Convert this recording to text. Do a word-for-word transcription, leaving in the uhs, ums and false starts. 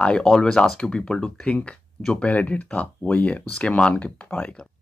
I always ask you people to think जो पहले date था वही है, उसके मान के पढ़ाई करो।